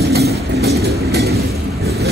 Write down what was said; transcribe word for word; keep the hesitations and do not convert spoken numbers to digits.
(no speech)